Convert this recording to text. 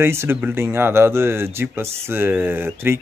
Raised பில்டிங்காக, அதாவது G+3.